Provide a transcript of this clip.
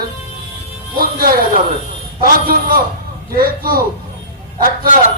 কোন জায়গায় যাবেন, তার জন্য যেহেতু একটা।